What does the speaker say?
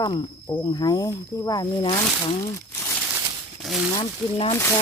มโอ่งไหที่ว่ามีน้ำขัง โอ่งน้ำกินน้ำใช้